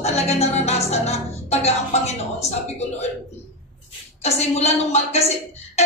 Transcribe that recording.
Talaga naranasan na taga ang Panginoon. Sabi ko, Lord, kasi mula nung kasi.